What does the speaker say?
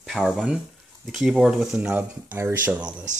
Power button, the keyboard with the nub. I already showed all this.